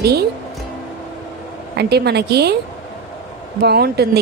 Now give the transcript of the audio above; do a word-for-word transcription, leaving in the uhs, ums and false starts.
అంటే మనకి బాగుంటుంది.